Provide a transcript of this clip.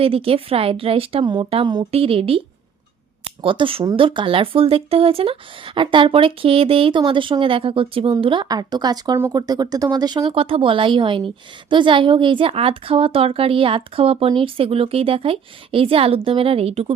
এদিকে ফ্রায়েড রাইসটা মোটামুটি রেডি, কত সুন্দর কালারফুল দেখতে হয়েছে না? আর তারপরে খেয়ে দিয়েই তোমাদের সঙ্গে দেখা করছি বন্ধুরা। আর তো কাজকর্ম করতে করতে তোমাদের সঙ্গে কথা বলাই হয়নি। তো যাই হোক, এই যে আধ খাওয়া তরকারি, আধ খাওয়া পনির, সেগুলোকেই দেখাই। এই যে আলুর দমের আর এইটুকু।